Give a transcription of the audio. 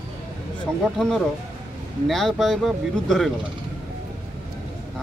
ସଂଗଠନର ନ୍ୟାୟ ପାଇବା ବିରୁଦ୍ଧରେ ଗଲା।